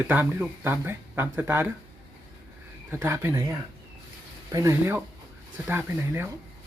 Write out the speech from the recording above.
ตามดิลูกตามไป ตามสตาร์เด้อสตาร์ไปไหนอ่ะ ไปไหนแล้ว สตาร์ไปไหนแล้ว